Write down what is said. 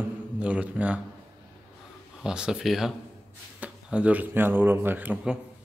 دورة مياه خاصة فيها. هذه دورة مياه الأولى الله يكرمكم.